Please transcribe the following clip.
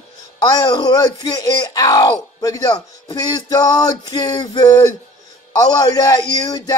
I am working it out. Break it down. Please don't give it. I won't let you down.